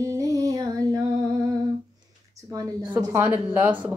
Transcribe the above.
अला। सुभान अल्लाह। सुभान अल्लाह।